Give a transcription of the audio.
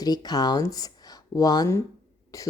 3 counts. 1, 2,